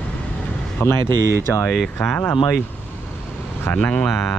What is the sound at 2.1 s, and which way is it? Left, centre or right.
Speech, left.